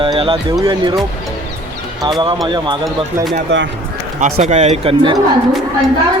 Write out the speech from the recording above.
याला देऊया निरोप. हा बघा, माझ्या मागच बसलाय नाही आता. असं काय आहे कन्या. 9 वाजून 55.